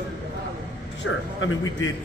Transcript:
Sure. I mean, we did.